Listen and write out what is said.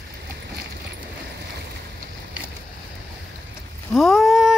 โอ้